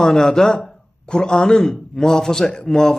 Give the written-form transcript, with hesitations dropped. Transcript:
Manada Kur'an'ın muhafaza.